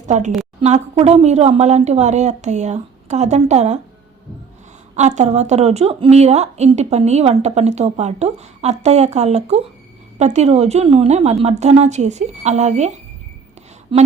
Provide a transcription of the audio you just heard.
చేస్తాడులే. నాకు కూడా మీరు అమ్మలాంటి వారే అత్తయ్య, కాదంటారా? ఆ తర్వాత రోజు మీరా ఇంటి పని వంట పనితో పాటు అత్తయ్య కాళ్ళకు ప్రతిరోజు నూనె మర్దనా చేసి అలాగే.